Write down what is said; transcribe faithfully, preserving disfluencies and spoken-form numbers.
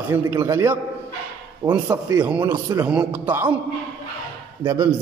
فيهم ديك الغالية ونصفيهم ونغسلهم ونقطعهم. دابا.